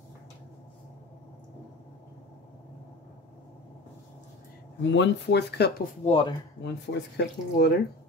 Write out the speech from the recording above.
And 1/4 cup of water. 1/4 cup of water.